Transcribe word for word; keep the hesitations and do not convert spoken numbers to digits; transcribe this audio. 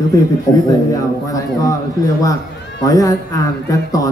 ถึงสี่สิบชีวิตเลยทีเดียวเพราะฉะนั้นก็เรียกว่าขออนุญาตอ่านกันต่อ